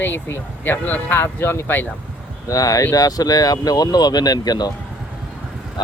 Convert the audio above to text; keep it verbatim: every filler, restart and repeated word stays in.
গেছি যে আপনার সাহায্য আমি পাইলাম। না, এটা আসলে আপনি অন্যভাবে নেন কেন?